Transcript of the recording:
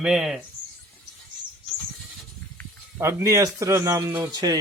મેં અગ્નિઅસ્ત્ર નામનું છે.